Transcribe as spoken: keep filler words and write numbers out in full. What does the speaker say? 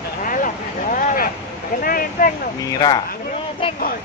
Mira.